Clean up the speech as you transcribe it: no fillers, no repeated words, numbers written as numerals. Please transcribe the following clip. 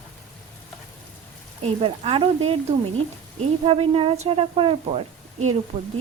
এইবার আরও 1.5-2 মিনিট এইভাবে নাড়াচাড়া করার পর এর উপর দিয়ে।